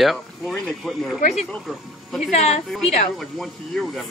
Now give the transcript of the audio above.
Chlorine they put in their filter. But His they only do it like once a year or whatever.